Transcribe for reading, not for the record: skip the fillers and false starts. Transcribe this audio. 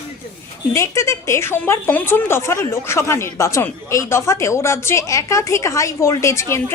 দেখতে দেখতে সোমবার পঞ্চম দফার লোকসভা নির্বাচন। এই দফাতেও রাজ্যে একাধিক হাই ভোল্টেজ কেন্দ্রে।